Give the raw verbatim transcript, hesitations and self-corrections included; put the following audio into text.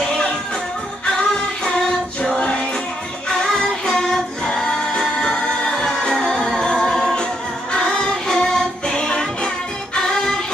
I have joy. I have love. I have faith. I